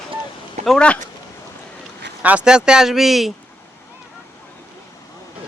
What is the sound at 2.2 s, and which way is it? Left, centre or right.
Speech, right.